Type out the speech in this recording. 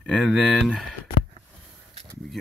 And then let me get